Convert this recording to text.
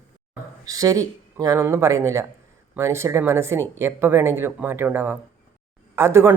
ശരി, ഞാനൊന്നും പറയുന്നില്ല. മനുഷ്യരുടെ മനസ്സിന് എപ്പോൾ വേണമെങ്കിലും മാറ്റം ഉണ്ടാവാം. അതുകൊണ്ട്.